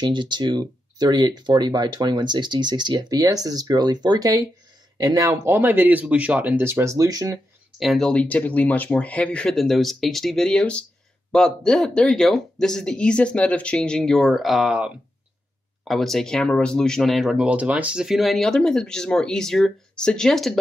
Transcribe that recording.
Change it to 3840 by 2160, 60 FPS. This is purely 4K. And now all my videos will be shot in this resolution, and they'll be typically much more heavier than those HD videos. But there you go. This is the easiest method of changing your, I would say, camera resolution on Android mobile devices. If you know any other method which is more easier, suggest it.